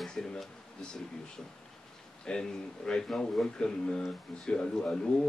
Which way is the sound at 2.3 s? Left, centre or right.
Centre.